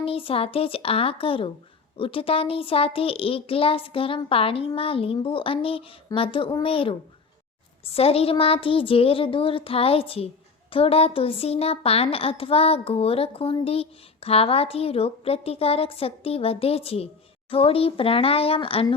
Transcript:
સાથે જ આ કરો. ઉઠતાની સાથે એક ગ્લાસ ગરમ પાણીમાં લીંબુ અને મધ ઉમેરો. શરીરમાંથી ઝેર દૂર થાય છે. થોડા તુલસીના પાન અથવા ગોરખુંદી ખાવાથી રોગપ્રતિકારક શક્તિ વધે છે. થોડી પ્રાણાયામ.